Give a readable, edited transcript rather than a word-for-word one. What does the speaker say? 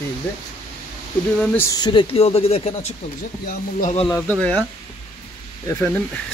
Değildi. Bu düğmemiz sürekli yolda giderken açık kalacak. Yağmurlu havalarda veya efendim.